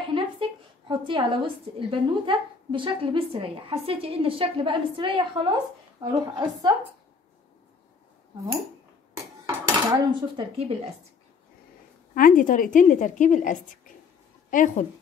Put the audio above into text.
نفسك حطيه على وسط البنوته بشكل مستريح. حسيتي ان الشكل بقى مستريح خلاص، أروح اقصه اهو. تعالوا نشوف تركيب الاستك. عندي طريقتين لتركيب الاستك. اخد.